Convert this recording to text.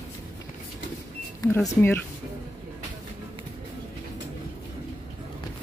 Размер.